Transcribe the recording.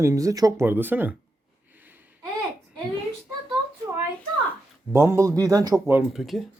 Elimizde çok var desene. Evet, evimizde dot var da. Bumblebee'den çok var mı peki?